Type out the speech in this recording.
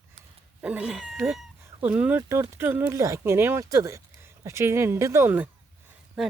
കണ്ടല്ലേ, ഇത് ഒന്നും ഇട്ട് കൊടുത്തിട്ടൊന്നുമില്ല, ഇങ്ങനെ മുളച്ചത്. പക്ഷേ ഇതിനുണ്ടെന്ന് തോന്നുന്നു.